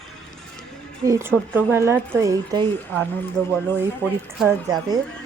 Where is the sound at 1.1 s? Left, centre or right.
Centre.